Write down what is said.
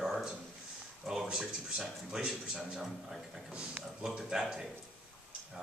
Yards and well over 60% completion percentage. I've looked at that tape.